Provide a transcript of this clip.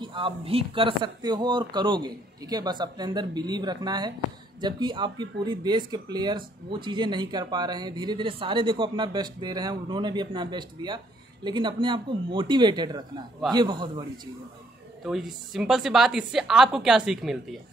कि आप भी कर सकते हो और करोगे, ठीक है। बस अपने अंदर बिलीव रखना है। जबकि आपकी पूरी देश के प्लेयर्स वो चीज़ें नहीं कर पा रहे हैं, धीरे धीरे सारे देखो अपना बेस्ट दे रहे हैं, उन्होंने भी अपना बेस्ट दिया, लेकिन अपने आप को मोटिवेटेड रखना ये बहुत बड़ी चीज़ है भाई। तो सिंपल सी बात, इससे आपको क्या सीख मिलती है?